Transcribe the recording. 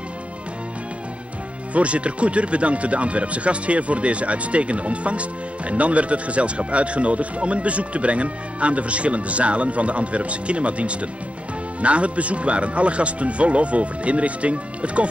Voorzitter Koeter bedankte de Antwerpse gastheer voor deze uitstekende ontvangst en dan werd het gezelschap uitgenodigd om een bezoek te brengen aan de verschillende zalen van de Antwerpse kinemadiensten. Na het bezoek waren alle gasten vol lof over de inrichting, het comfort.